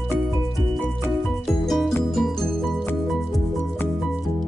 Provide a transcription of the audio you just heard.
(no speech)